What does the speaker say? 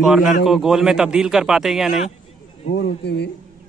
Corner को गोल में तब्दील कर पाते हैं या नहीं। गोल होते हुए।